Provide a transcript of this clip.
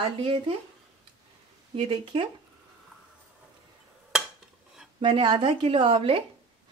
लिए थे। ये देखिए, मैंने आधा किलो आंवले।